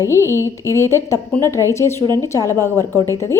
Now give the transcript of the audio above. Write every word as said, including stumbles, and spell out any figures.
ఇది అయితే తప్పకుండా ట్రై చేసి చూడండి, చాలా బాగా వర్కౌట్ అవుతుంది.